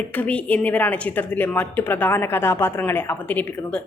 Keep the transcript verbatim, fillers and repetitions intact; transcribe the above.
ഋഖവി എന്നിവരാണ് ചിത്രത്തിലെ മറ്റു പ്രധാന കഥാപാത്രങ്ങളെ അവതരിപ്പിക്കുന്നത്.